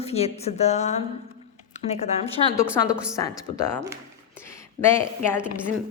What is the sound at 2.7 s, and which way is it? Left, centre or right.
A woman's voice, centre.